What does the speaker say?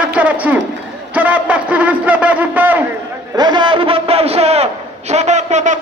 জানাচ্ছি। জনাব মাহফুজুল ইসলাম রাজীব ভাই, রাজা রিপন ভাই সহ সকল।